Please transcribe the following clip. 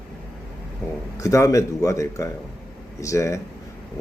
그 다음에 누가 될까요? 이제.